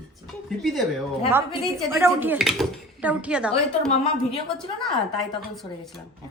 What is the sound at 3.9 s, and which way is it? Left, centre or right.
Speech, centre.